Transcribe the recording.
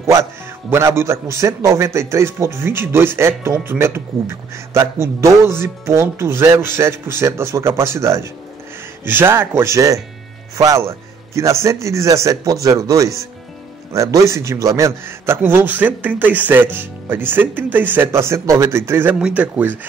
4, o Banabuiú está com 193,22 hectômetros metro cúbico, está com 12,07% da sua capacidade. Já a Cogerh fala que na 117,02, né, 2 centímetros a menos, está com volume 137. Mas de 137 para 193 é muita coisa.